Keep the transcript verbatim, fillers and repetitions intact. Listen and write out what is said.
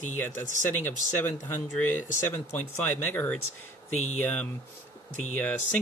The, uh, the setting of seven hundred seven point five megahertz, the um, the uh,